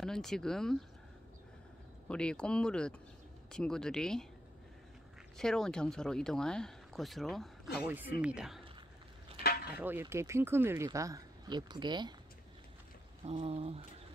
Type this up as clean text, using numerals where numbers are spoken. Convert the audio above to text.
저는 지금 우리 꽃무릇 친구들이 새로운 장소로 이동할 곳으로 가고 있습니다. 바로 이렇게 핑크뮬리가 예쁘게.